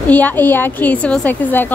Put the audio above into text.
E aqui, se você quiser